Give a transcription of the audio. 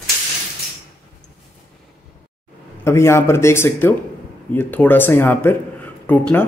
अभी यहाँ पर देख सकते हो ये थोड़ा सा यहाँ पर टूटना।